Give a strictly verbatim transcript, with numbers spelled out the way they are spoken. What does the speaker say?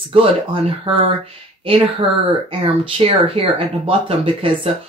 Good on her in her um, chair here at the bottom, because uh,